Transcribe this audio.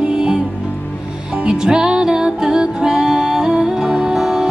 You drown out the crowd.